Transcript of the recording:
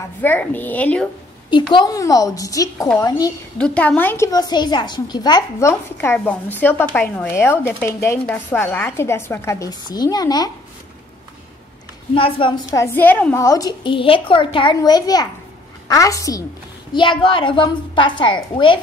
Vermelho. E com um molde de cone do tamanho que vocês acham que vão ficar bom no seu Papai Noel, dependendo da sua lata e da sua cabecinha, né? Nós vamos fazer o molde e recortar no EVA. Assim. E agora vamos passar o EVA.